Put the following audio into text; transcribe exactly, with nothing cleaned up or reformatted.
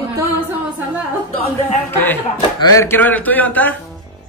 Todos somos salados. ¿Dónde? ¿Qué? A ver, quiero ver el tuyo, ¿dónde está?